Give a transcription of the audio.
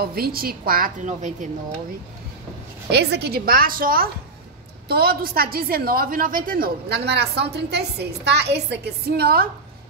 R$ 24,99. Esse aqui de baixo, ó, todos tá R$19,99. Na numeração 36, tá? Esse aqui assim, ó,